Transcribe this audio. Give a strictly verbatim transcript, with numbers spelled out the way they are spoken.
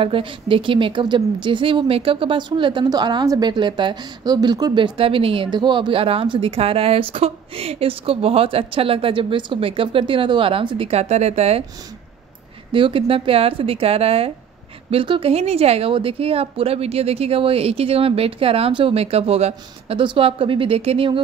देखिए मेकअप जब जैसे ही वो मेकअप के बाद सुन लेता है ना तो आराम से बैठ लेता है, तो बिल्कुल बैठता भी नहीं है। देखो अभी आराम से दिखा रहा है इसको, इसको बहुत अच्छा लगता है जब मैं इसको मेकअप करती हूँ ना तो वो आराम से दिखाता रहता है। देखो कितना प्यार से दिखा रहा है, बिल्कुल कहीं नहीं जाएगा वो। देखिए आप पूरा वीडियो देखिएगा, वो एक ही जगह में बैठ के आराम से वो मेकअप होगा, तो उसको आप कभी भी देखे नहीं होंगे।